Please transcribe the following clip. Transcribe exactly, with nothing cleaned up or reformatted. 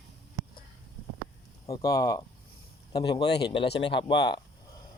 แล้วก็ ท่านผู้ชมก็ได้เห็นไปแล้วใช่ไหมครับว่า